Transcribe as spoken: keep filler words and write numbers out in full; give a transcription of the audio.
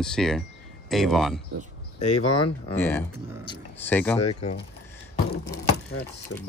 Here. Avon. Avon? Uh, Yeah. Seiko? Seiko. That's